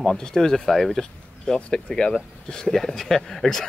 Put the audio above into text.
Come on, just do us a favour. Just we all stick together. Just yeah, exactly.